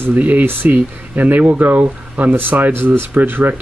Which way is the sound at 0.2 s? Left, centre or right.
Right.